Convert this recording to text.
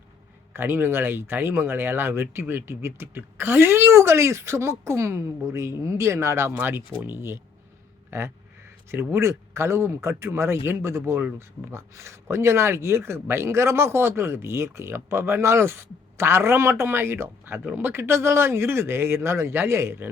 கனிமங்களை தனிமங்களை எல்லாம் வெட்டி வெட்டி விற்றுட்டு கழிவுகளை சுமக்கும் ஒரு இந்திய நாடாக மாறி போனியே. சரி விடு, களவும் கற்று மர என்பது போல். கொஞ்ச நாளைக்கு இயற்கை பயங்கரமாக கோபத்தில் இருக்குது. இயற்கை எப்போ வேணாலும் தரமட்டமாகிடும். அது ரொம்ப கிட்டத்தட்ட தான் இருக்குது. இருந்தாலும் ஜாலியாகிடும்.